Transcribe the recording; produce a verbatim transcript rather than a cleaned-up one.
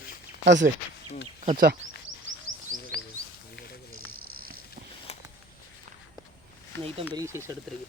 ஆசு கச்சா. இன்னைக்கு தான் பெரிய சைஸ் எடுத்துருக்கு.